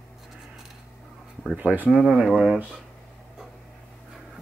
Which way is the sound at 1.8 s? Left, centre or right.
Centre.